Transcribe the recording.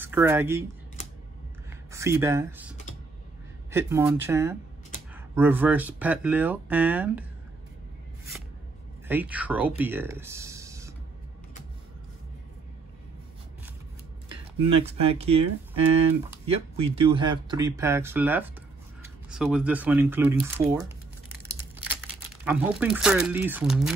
Scraggy, Feebas, Hitmonchan, Reverse Petlil, and a Tropius. Next pack here, and yep, we do have 3 packs left. So with this one including 4. I'm hoping for at least